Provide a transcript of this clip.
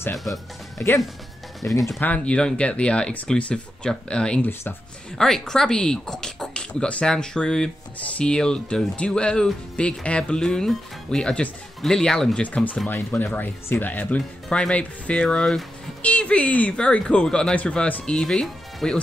Set, but again, living in Japan, you don't get the exclusive English stuff. All right, Krabby. We got Sandshrew, Seal, Doduo, Big Air Balloon. We are just... Lily Allen just comes to mind whenever I see that air balloon. Primeape, Fearow, Eevee! Very cool. We got a nice reverse Eevee. We